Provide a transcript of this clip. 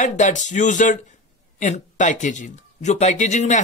That's used in packaging. जो packaging में।